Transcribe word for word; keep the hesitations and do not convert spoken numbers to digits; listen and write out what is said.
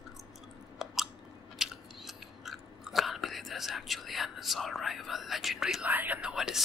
Can't believe there's actually an assault rifle legendary lying and nobody.